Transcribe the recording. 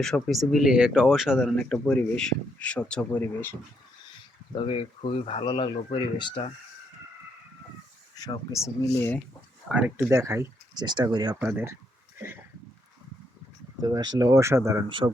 সবকিছু মিলিয়ে একটা অসাধারণ একটা পরিবেশ, স্বচ্ছ পরিবেশ। তবে খুবই ভালো লাগলো পরিবেশটা, সবকিছু মিলিয়ে। আর একটু দেখাই চেষ্টা করি আপনাদের। তবে আসলে অসাধারণ সব।